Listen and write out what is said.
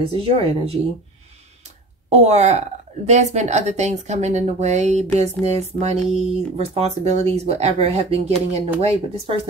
This is your energy. Or there's been other things coming in the way, business, money, responsibilities, whatever have been getting in the way. But this person